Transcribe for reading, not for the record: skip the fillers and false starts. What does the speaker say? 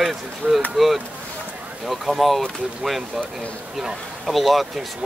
It's really good. You know, come out with the win, but and you know, have a lot of things to work.